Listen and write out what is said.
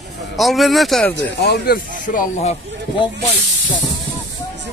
Alver nətərdir? Alver şükür Allaha. Bomba insan.